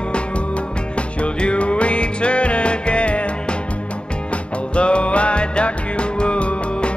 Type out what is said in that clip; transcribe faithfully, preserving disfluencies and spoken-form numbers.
Should you return again? Although I doubt you would.